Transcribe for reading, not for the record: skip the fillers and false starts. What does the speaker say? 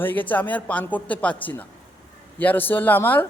হয়ে গেছে, আমি আর পান করতে পারছি না। ইয়া রাসূলুল্লাহ, আমার